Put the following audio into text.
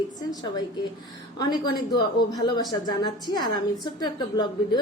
দেখছেন সবাইকে অনেক অনেক দোয়া ও ভালোবাসা জানাচ্ছি। আর আমি ছোট্ট একটা ব্লগ ভিডিও।